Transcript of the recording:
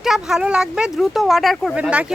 এটা ভালো লাগবে দ্রুত অর্ডার করবেন। দেখেন।